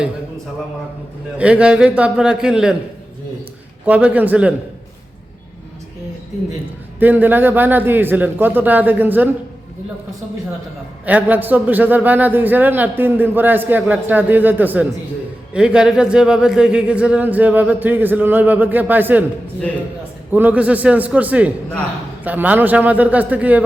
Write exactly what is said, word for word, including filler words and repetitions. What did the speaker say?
ওয়ালাইকুম সালাম রহমতুল্লাহ। এই গাড়িটাই তো আপনারা কিনলেন? জি। কবে কিনছিলেন? আজকে তিন দিন। তিন দিন আগে বায়না দিয়েছিলেন। কত টাকা দিয়ে কিনছেন? দুই লক্ষ চব্বিশ হাজার টাকা। এক লাখ চব্বিশ হাজার বায়না দিয়েছিলেন আর তিন দিন পরে আজকে এক লাখ টাকা দিয়ে যাইতেছেন। জি। এই গাড়িটা যেভাবে দেখে গেছিলেন, যেভাবে থুয়ে গেছিলেন, ওইভাবে কে পাইছেন? জি, আছে। কোনো কিছু চেঞ্জ করছি? না। তা মানুষ আমাদের কাছ থেকে।